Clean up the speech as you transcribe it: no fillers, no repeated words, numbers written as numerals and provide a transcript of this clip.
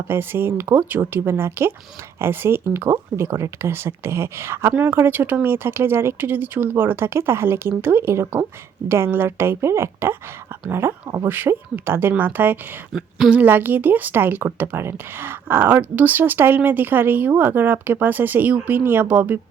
ऐसे इनको चोटी बना के ऐसे इनको डेकोरेट कर सकते हैं। আপনার ঘরে ছোট মেয়ে থাকলে, যার একটু যদি চুল বড় থাকে, তাহলে কিন্তু এরকম ড্যাংলার টাইপের একটা আপনারা অবশ্যই তাদের মাথায় লাগিয়ে দিয়ে স্টাইল করতে পারেন। और दूसरा स्टाइल मैं दिखा रही हूँ, अगर आपके पास ऐसे यूपिन या बॉबी।